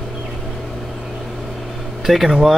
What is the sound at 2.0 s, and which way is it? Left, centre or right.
Speech, centre.